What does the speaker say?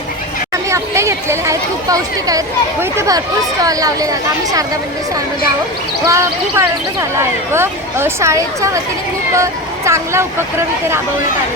आम्ही आप्पे घेतलेले आहेत, खूप पौष्टिक आहेत व इथे भरपूर स्टॉल लावलेले आहेत. आम्ही शारदा मंदिर शाळेमध्ये आहोत व खूप आनंद झाला आहे व शाळेच्या वतीने खूप चांगला उपक्रम इथे राबवण्यात आलेला.